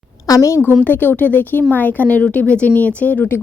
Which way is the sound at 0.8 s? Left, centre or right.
Left.